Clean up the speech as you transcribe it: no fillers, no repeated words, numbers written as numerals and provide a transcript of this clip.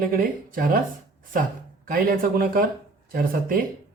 आपल्याकडे 4 7. काय यांचा गुणाकार? 4 7.